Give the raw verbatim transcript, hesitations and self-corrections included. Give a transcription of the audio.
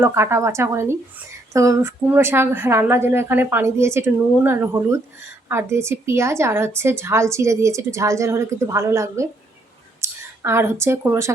কাটা বাছা করে নিই। তো কুমড়ো শাক রান্নার জন্য এখানে পানি দিয়েছি, একটু নুন আর হলুদ, আর দিয়েছি পেঁয়াজ, আর হচ্ছে ঝাল চিড়ে দিয়েছি, একটু ঝাল ঝাল হলে কিন্তু ভালো লাগবে। আর হচ্ছে কুমড়ো শাক।